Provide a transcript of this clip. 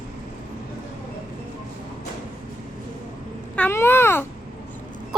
আম্মু।